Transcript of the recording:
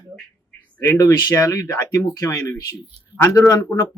రెండు విషయాలు, ఇది అతి ముఖ్యమైన విషయం. అందరూ అనుకున్న.